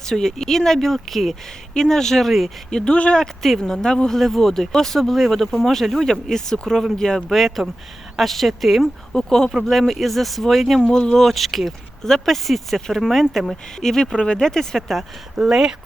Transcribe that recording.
І на білки, і на жири, і дуже активно на вуглеводи. Особливо допоможе людям із цукровим діабетом, а ще тим, у кого проблеми із засвоєнням молочки. Запасіться ферментами, і ви проведете свята легко.